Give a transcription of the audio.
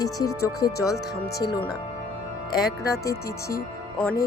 তিথির চোখে জল থামছিল না। এক রাতে তিথি অনেক।